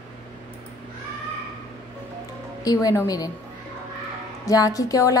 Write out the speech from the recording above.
Y bueno, miren, ya aquí quedó la